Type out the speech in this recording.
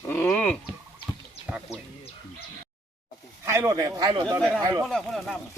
อืม ตากล้วย ถ่ายรถเนี่ย ถ่ายรถตอนนี้ ถ่ายรถ พอแล้ว พอแล้ว น้ำ